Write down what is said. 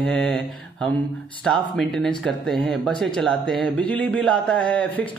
हैं, हम staff maintenance करते हैं, बसें चलाते हैं, बिजली बिल आता है, फिक्स्ड।